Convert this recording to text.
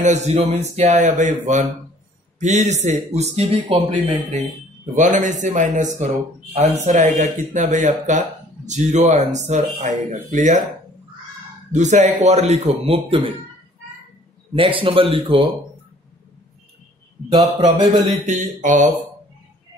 0 means क्या आया भाई? 1। फिर से उसकी भी कॉम्प्लीमेंट्री 1 में से माइनस करो, आंसर आएगा कितना भाई आपका? 0 आंसर आएगा। क्लियर? दूसरा एक और लिखो मुफ्त में, नेक्स्ट नंबर लिखो, the probability of